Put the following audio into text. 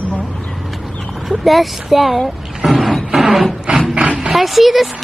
That's that. I see the.